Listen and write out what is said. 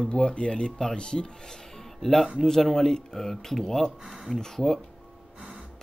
Le bois et aller par ici. Là, nous allons aller tout droit, une fois.